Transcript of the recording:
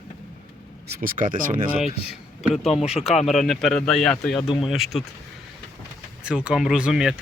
Спускатись Там вниз. Навіть при тому, що камера не передає, то я думаю, що тут цілком розуміти.